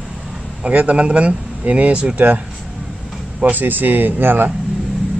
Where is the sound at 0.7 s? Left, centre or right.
Right.